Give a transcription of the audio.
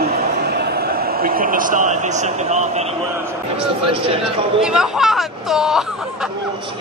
We couldn't have started this second half any worse. 你们话很多。